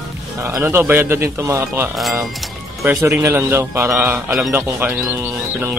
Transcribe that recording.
Ano to, bayad na din to mga katuka. Pressuring na lang daw para alam daw kung kaya nung pinanggalingan.